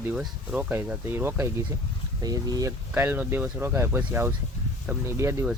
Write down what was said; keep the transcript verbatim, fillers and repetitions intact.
દિવસ રોકાઈ જા, તો એ રોકાઈ ગઈ છે. તો એ એક કાલનો દિવસ રોકાય પછી આવશે. તમને બે દિવસ.